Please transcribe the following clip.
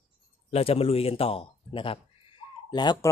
เราจะมาลุยกันต่อนะครับ แล้ว